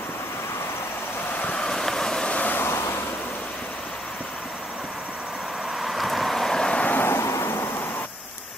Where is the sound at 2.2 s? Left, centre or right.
Left.